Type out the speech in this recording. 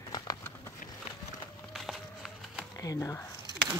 And